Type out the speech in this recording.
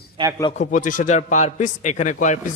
1,25,000 per piece. এখানে কয় piece?